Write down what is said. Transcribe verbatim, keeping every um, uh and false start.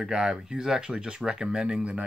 Guy, but he was actually just recommending the knife.